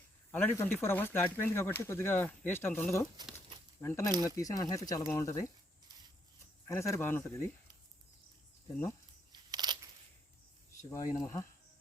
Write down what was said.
Already 24 hours దాటిపోయింది కాబట్టి కొద్దిగా టేస్ట్ అంత ఉండదు. వెంటనే నిన్న తీసిన వెంటనే అయితే చాలా బాగుంటుంది. అయినా సరే బాగానే ఉంటుంది ఇది. తిందాం. శివాయ నమః.